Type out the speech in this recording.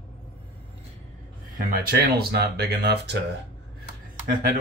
And my channel's not big enough to... I don't